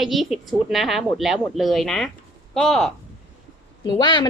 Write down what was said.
20 ชุดนะคะ หมดแล้วหมดเลยนะ ก็ หนูว่ามัน